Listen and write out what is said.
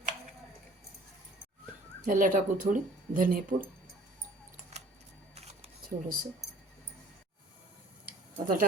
याला टाकू थोडी धनेपूड, थोडंसं. आता.